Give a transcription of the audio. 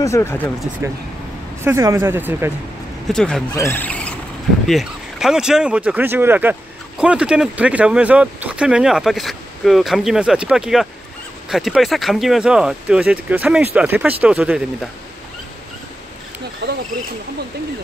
슬슬 가죠. 그렇지, 저까지. 슬슬 가면서 하죠. 저까지. 저쪽 가면서. 예. 예. 방금 주행하는 거 보죠. 그런 식으로 약간 코너 틀 때는 브레이크 잡으면서 톡 틀면요, 앞바퀴 싹 감기면서, 뒷바퀴 싹 감기면서 또 그 360도, 180도가 조절이 됩니다. 그냥 가다가 브레이크는 한 번 당긴다.